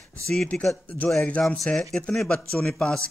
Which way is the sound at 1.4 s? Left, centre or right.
Centre.